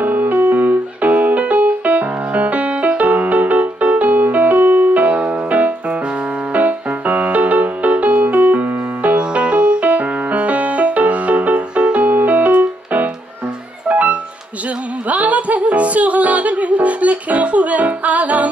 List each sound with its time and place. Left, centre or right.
0.0 s music: right
8.4 s music: right
9.1 s music: right